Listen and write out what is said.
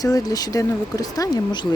Але для щоденного використання можливо.